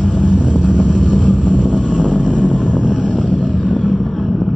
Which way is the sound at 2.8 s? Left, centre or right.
Centre.